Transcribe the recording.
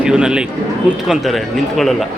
ಕ್ಯೂನಲ್ಲಿ ಕೂತ್ಕೊತಾರೆ, ನಿಂತ್ಕೊಳ್ಳಲ್ಲ.